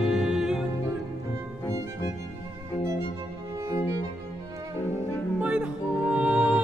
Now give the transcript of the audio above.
Mein